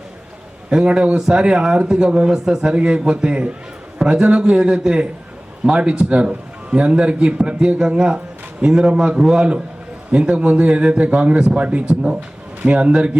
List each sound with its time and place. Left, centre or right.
0.7 s a man's voice: centre
10.1 s a man's voice: right